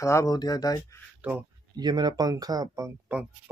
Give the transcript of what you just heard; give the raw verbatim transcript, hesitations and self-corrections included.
ख़राब हो गया गाइस। तो ये मेरा पंखा पंख पंख।